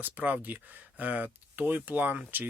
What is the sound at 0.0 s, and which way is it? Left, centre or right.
Speech, right.